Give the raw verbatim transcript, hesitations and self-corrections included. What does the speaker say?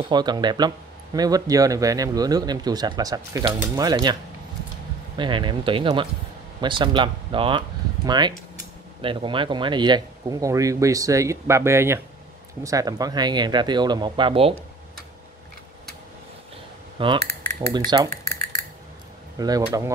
Phôi cần đẹp lắm. Mấy vết dơ này về anh em rửa nước anh em chùi sạch là sạch cái cần mình mới lại nha. Mấy hàng này em tuyển không á. Máy sáu lăm đó, máy đây là con máy, con máy này gì đây? Cũng con Ryobi C X ba B nha. Cũng size tầm khoảng hai ngàn, ratio là một ba bốn. Đó, mô pin sống. Lê hoạt động.